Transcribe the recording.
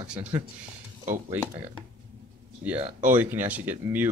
Oh, wait, I got, yeah. Oh, you can actually get Mew.